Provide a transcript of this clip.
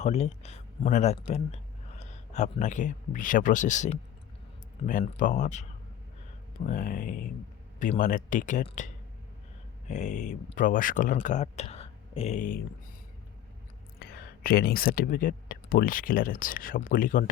তাহলে মনে রাখবেন, আপনাকে visa processing, man power, এই বিমানের টিকিট, এই প্রবাস কল্যাণ কার্ড, এই training certificate, police clearance সবগুলি।